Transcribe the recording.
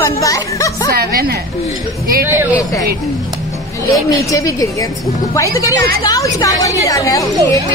7 है, 8 है, 8 है, एक नीचे भी गिर गया। वही तो कह रही उचका उचका के जाना है।